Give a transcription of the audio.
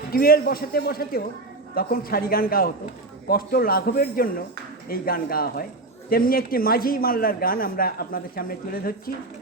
Tubewell বসাতে বসাতেও তখন সারি গান গাওয়া হতো। কষ্ট লাঘবের জন্য এই গান গাওয়া হয়। তেমনি একটি মাঝি মাল্লার গান আমরা আপনাদের সামনে তুলে ধরছি।